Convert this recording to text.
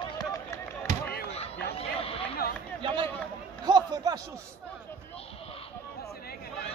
Ja, men hvorfor vær så